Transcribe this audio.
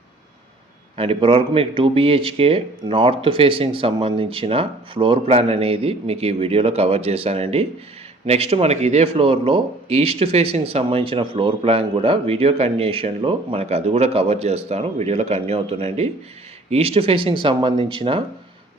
And ఇప్పటివరకు మీకు 2 BHK north facing సంబంధించిన ఫ్లోర్ ప్లాన్ అనేది మీకు ఈ వీడియోలో కవర్ చేశానండి. నెక్స్ట్ మనకి ఇదే ఫ్లోర్లో ఈస్ట్ ఫేసింగ్ సంబంధించిన ఫ్లోర్ ప్లాన్ కూడా వీడియో కంటిన్యూషన్లో మనకు అది కూడా కవర్ చేస్తాను. వీడియోలో కంటిన్యూ అవుతుందండి. ఈస్ట్ ఫేసింగ్ సంబంధించిన.